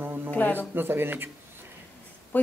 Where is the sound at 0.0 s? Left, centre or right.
Right.